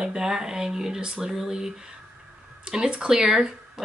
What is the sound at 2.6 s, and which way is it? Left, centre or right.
Speech, centre.